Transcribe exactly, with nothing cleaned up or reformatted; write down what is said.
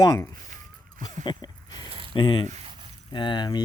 วง นี่ อ่ามี